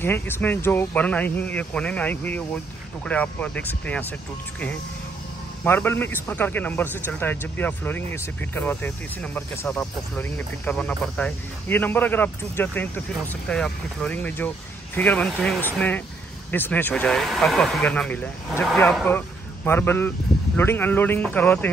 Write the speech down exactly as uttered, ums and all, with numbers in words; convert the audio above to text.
इसमें जो बर्न आई हुई ये कोने में आई हुई है वो टुकड़े आप देख सकते हैं यहाँ से टूट चुके हैं। मार्बल में इस प्रकार के नंबर से चलता है। जब भी आप फ्लोरिंग में इसे फिट करवाते हैं तो इसी नंबर के साथ आपको फ्लोरिंग में फिट करवाना पड़ता है। ये नंबर अगर आप चूक जाते हैं तो फिर हो सकता है आपकी फ्लोरिंग में जो फिगर बनते हैं उसमें डिसमैच हो जाए, आपका फिगर ना मिले। जब भी आप marble loading unloading करवाते हैं।